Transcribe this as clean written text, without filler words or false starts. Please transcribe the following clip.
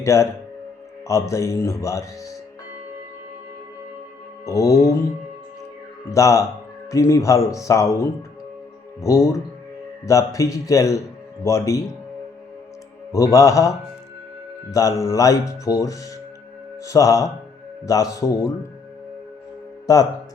Of the universe. Om, the primeval sound, Bhur, the physical body, Bhuvaha, the life force, Saha, the soul, Tat.